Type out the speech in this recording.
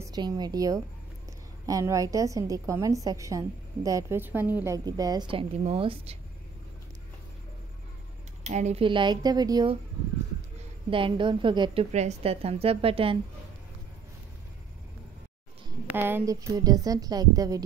Stream video and write us in the comment section that which one you like the best and the most. And if you like the video, then don't forget to press the thumbs up button. And if you doesn't like the video,